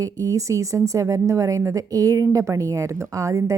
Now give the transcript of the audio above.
ഈ സീസൺ 7 എന്ന് പറയുന്നത് 7-ന്റെ പണിയായിരുന്നു. ആദ്യം തന്നെ.